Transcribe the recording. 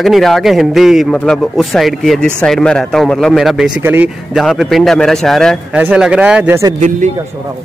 लग नहीं रहा कि हिंदी मतलब उस साइड की है जिस साइड मैं रहता हूँ, मतलब मेरा बेसिकली जहाँ पे पिंड है, मेरा शहर है, ऐसे लग रहा है जैसे दिल्ली का शोरा हो।